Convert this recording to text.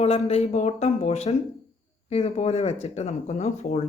കോളറിന്റെ ഈ bottom portion ഇതുപോലെ വെച്ചിട്ട് നമുക്കൊന്ന് ഫോൾഡ്.